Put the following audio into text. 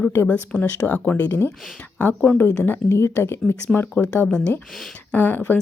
3 table ಸ್ಪೂನಷ್ಟು ಹಾಕ್ಕೊಂಡಿದ್ದೀನಿ. ಹಾಕ್ಕೊಂಡು ಇದನ್ನು ನೀಟಾಗಿ ಮಿಕ್ಸ್ ಮಾಡ್ಕೊಳ್ತಾ ಬನ್ನಿ. ಒಂದು.